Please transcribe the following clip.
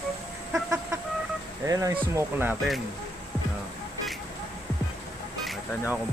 Ayan ang smoke natin. Oh. Kita nyo kung